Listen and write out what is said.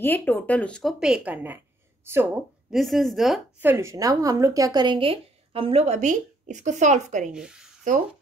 ये टोटल उसको पे करना है। So this is the solution. Now हम लोग क्या करेंगे, हम लोग अभी इसको सॉल्व करेंगे। सो